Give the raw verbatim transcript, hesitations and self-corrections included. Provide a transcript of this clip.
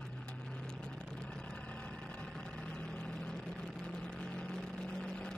(no speech)